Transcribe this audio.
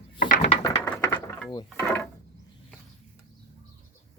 โอ้ย